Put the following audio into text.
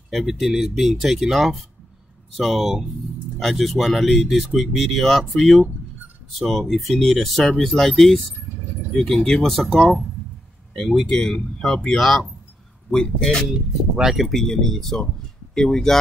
Everything is being taken off. So I just want to leave this quick video up for you. So if you need a service like this, you can give us a call and we can help you out with any rack and pinion needs. So here we got.